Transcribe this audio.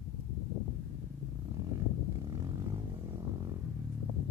(no speech)